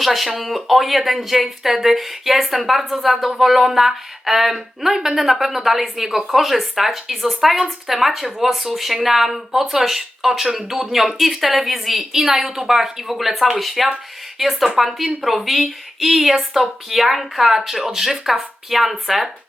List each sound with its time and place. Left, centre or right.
0.0 s speech: centre